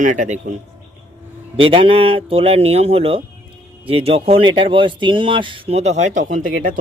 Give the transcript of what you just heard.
বেদানাটা দেখুন, বেদানা তোলার নিয়ম হলো যে যখন এটার বয়স 3 মাস মতো হয় তখন থেকে এটা।